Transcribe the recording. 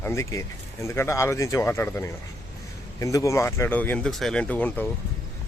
అందుకే, ఎందుకంటే ఆలోచించి మాట్లాడతాను నేను. ఎందుకు మాట్లాడవు, ఎందుకు సైలెంట్గా ఉంటావు?